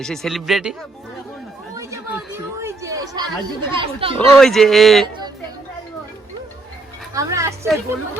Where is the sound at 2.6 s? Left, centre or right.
Centre.